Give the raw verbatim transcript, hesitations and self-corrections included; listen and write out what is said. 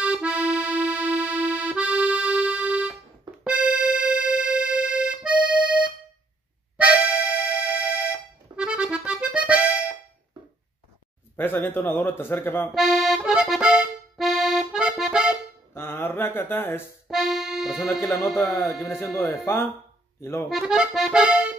Pues avienta una doble tercera que va. Arracata es. Presiona aquí la nota que viene siendo de fa y luego.